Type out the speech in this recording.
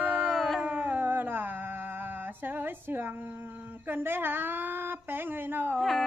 Lả sới sương ꞌcợn đé hả ꞌpéng ơi ꞌnọ.